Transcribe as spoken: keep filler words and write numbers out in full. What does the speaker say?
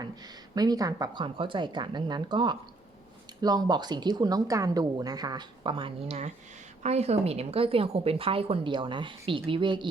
ไม่มีการปรับความเข้าใจกัน ดังนั้นก็ ลองบอกสิ่งที่คุณต้องการดูนะคะ ประมาณนี้นะ ไพ่ Hermit เนี่ยมันก็ยังคงเป็นไพ่คนเดียวนะ ปลีกวิเวก.